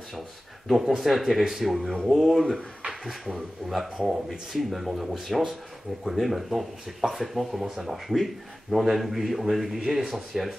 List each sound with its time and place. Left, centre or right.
0.7 s speech: centre
4.3 s speech: centre